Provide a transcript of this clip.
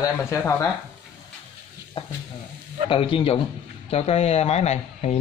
Đây mình sẽ thao tác từ chuyên dụng cho cái máy này. Thì.